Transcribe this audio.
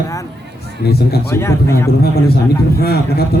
ในสังกัดศูนย์พัฒนาคุณภาพการศึกษามิตรภาพนะครับ